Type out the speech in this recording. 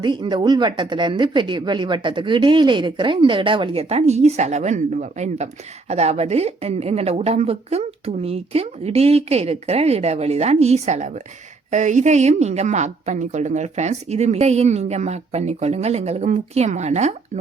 இந்த உள்வட்டத்திலிருந்து பெரிய வெளிவட்டத்துக்கு இடையில இருக்கிற இந்த இடைவெளியைத்தான் ஈசளவு என்போம். அதாவது எங்களோட உடம்புக்கும் துணிக்கும் இடையே இருக்கிற இடைவெளி தான் ஈசளவு. இதையும் நீங்க மார்க் பண்ணிக்கொள்ளுங்கள் ஃப்ரெண்ட்ஸ். இதையும் நீங்க மார்க் பண்ணிக்கொள்ளுங்கள். எங்களுக்கு முக்கியமான.